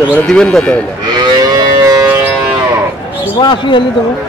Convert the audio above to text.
মানে দিবেন কত হলে? 80 হলে দেবো।